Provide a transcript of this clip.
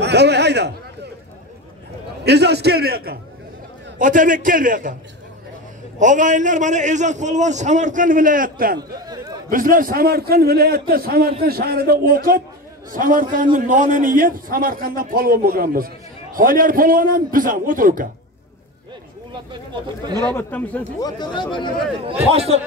Давай, hayda. E'zoz, kel bu yoqqa. Otabek, kel bu yoqqa. Og'aynilar, mana E'zoz polvon Samarqand viloyatidan. Bizlar Samarqand viloyatida, Samarqand shahrida o'qib, Samarqandning nonini yeb, Samarqanddan polvon bo'lganmiz. Xoliyar polvon ham, biz ham o'tir uka. Nuroboddanmisan sen? Toshda.